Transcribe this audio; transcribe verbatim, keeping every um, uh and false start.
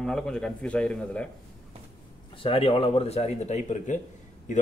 கொஞ்சம் கன்ஃபியூஸ் ஆயிருங்க அதில். Saree all over the saree இந்த டைப் இருக்குது. இது.